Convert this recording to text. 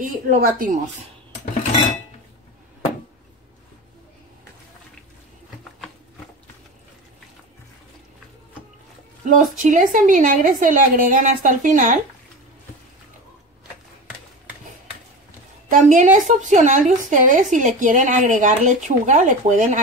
Y lo batimos. Los chiles en vinagre se le agregan hasta el final. También es opcional de ustedes si le quieren agregar lechuga, le pueden